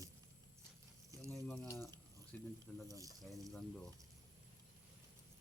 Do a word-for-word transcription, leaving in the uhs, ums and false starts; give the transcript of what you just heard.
Yung may mga aksidente talaga, kaya ni Brando.